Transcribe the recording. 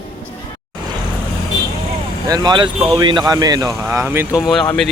Yan mga lods, pauwi na kami, no. Huminto muna kami.